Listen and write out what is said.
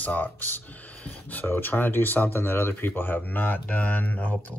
Socks. So trying to do something that other people have not done. I hope the